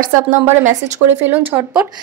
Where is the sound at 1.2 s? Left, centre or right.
Right.